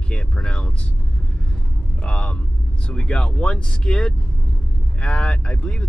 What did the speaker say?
Can't pronounce. So we got one skid at, I believe.